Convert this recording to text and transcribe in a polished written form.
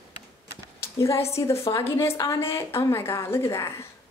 You guys see the fogginess on it? Oh my God, look at that.